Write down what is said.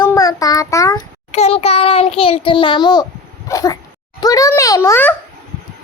మా తాత కనకారానికి వెళ్తున్నాము. ఇప్పుడు మేము.